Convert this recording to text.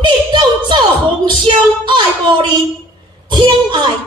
你当做皇上爱无你，疼爱。